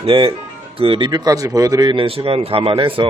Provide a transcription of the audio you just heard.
네, 그 리뷰까지 보여드리는 시간 감안해서.